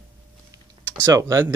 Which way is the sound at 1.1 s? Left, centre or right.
Right.